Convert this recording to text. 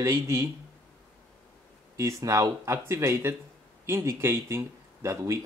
LED is now activated, indicating that we